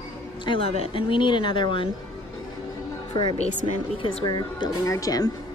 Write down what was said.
I love it. And we need another one for our basement because we're building our gym.